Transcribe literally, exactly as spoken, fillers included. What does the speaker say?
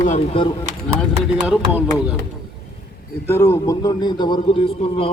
గారు ఇద్దరు, నాగేశ్వర రెడ్డి గారు, మోహన్ రావు గారు ఇద్దరు ముందుండి ఇంతవరకు తీసుకుని రావడం.